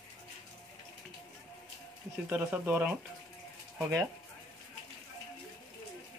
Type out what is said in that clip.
इसी तरह से 2 राउंड हो गया।